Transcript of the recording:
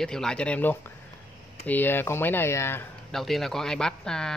Giới thiệu lại cho anh em luôn. Thì con máy này đầu tiên là con iPad.